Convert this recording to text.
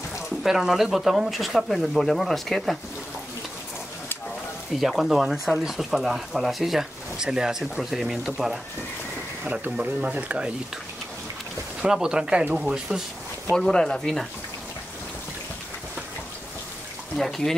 Pero no les botamos mucho escape, les volvemos rasqueta. Y ya cuando van a estar listos para la silla, se le hace el procedimiento para tumbarles más el cabellito. Es una potranca de lujo, esto es pólvora de la fina. Y aquí viene.